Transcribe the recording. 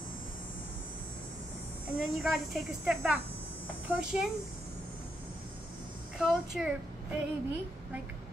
And then you got to take a step back. Push in, culture baby, like.